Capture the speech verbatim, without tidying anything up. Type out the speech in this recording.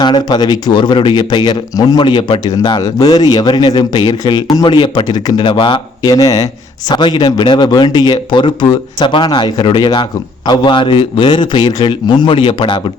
பதவிக்கு ஒருவருடைய பெயர் முன்மொழியப்பட்டிருந்தால் வேறு எவரினதும் பெயர்கள் முன்மொழியப்பட்டிருக்கின்றனவா என சபையிடம் வினவ வேண்டிய பொறுப்பு சபாநாயகருடையதாகும். அவ்வாறு வேறு பெயர்கள் முன்மொழியப்படாவிட்டால்.